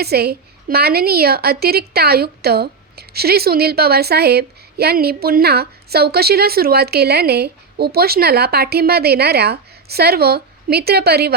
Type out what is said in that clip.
चे माननीय अतिरिक्त आयुक्त श्री सुनील पवार साहेब यांनी पुन्हा चौकशीला सुरुवात केल्याने उपोषणाला पाठिंबा देणाऱ्या सर्व मित्रपरिवार.